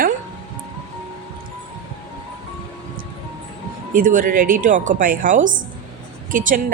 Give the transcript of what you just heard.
இது ஒரு ready to occupy house. Kitchen.